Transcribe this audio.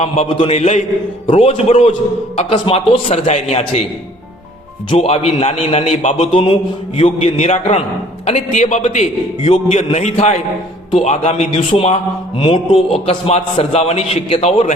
બાબતોને લઈ રોજબરોજ અકસ્માતો સર્જાઈ રહ્યા છે. જો આવી નાની નાની બાબતોનું યોગ્ય નિરાકરણ અને તે બાબતે યોગ્ય નહીં થાય તો આગામી દિવસોમાં મોટો અકસ્માત સર્જાવાની શક્યતાઓ.